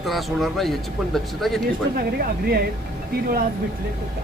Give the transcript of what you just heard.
त्रास होणार नाही ह्याची पण दक्षता घेतली पाहिजे. ज्येष्ठ नागरिक आग्रही आहेत, 3 वेळा आज भेटले. तर.